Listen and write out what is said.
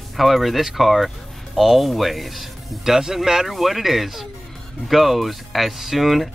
However, this car always, doesn't matter what it is, goes as soon